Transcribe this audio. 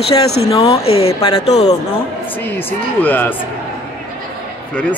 Ella, sino para todos, ¿no? Sí, sin dudas. Florencia.